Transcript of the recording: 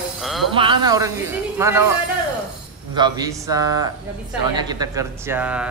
Mana orang Di sini mana? Nggak ada loh. Nggak bisa. Nggak bisa ya? Soalnya kita kerja.